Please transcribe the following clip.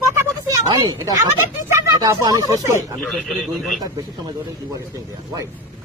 কথা বলতেছি। হয়নি এটা। আমাদের টিচাররা এটা আপু, আমি শেষ করি 2 ঘন্টার বেশি সময় ধরে you are staying there, why?